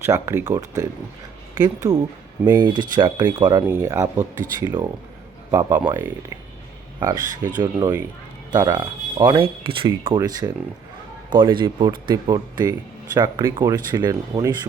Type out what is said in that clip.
চাকরি করতেন, কিন্তু মেয়ের চাকরি করা নিয়ে আপত্তি ছিল বাবা মায়ের, আর সেজন্যই তারা অনেক কিছুই করেছেন। কলেজে পড়তে পড়তে চাকরি করেছিলেন 19।